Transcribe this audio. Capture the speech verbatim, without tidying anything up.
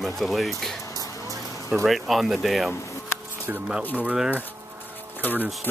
At the lake. We're right on the dam. See the mountain over there? Covered in snow.